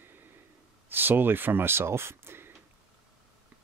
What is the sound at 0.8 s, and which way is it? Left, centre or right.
Speech, right.